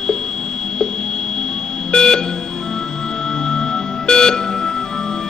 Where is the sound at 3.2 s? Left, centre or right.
Left.